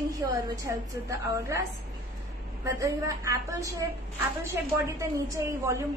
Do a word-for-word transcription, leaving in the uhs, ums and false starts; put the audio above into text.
Here, which helps with the hourglass. But you have apple shape, apple shape বডিতে নিচে এই volume.